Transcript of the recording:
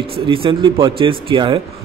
Recently purchase किया है।